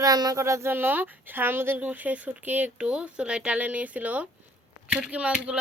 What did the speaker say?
রান্না করার জন্য সামুদ্রিক সেই শুটকি একটু চুলায় টালে নিয়েছিল। শুটকি মাছগুলো।